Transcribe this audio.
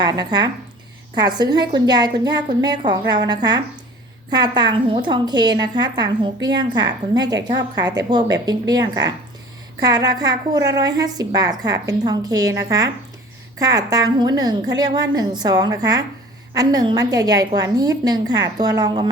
าทนะคะ ค่ะซื้อให้คุณยายคุณย่าคุณแม่ของเรานะคะ ค่ะต่างหูทองเคนะคะ ต่างหูเกลี้ยงค่ะ คุณแม่จะชอบขายแต่พวกแบบเกลี้ยงๆค่ะ ค่ะราคาคู่ละ150 บาทค่ะ เป็นทองเคนะคะ ค่ะต่างหูหนึ่งเขาเรียกว่า12นะคะ อันหนึ่งมันจะใหญ่กว่านิดนึงค่ะ ตัวรองลง